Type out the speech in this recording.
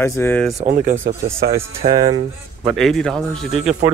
Sizes only goes up to size 10, but $80, you did get 40.